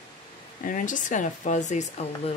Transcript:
And I'm just going to fuzz these a little.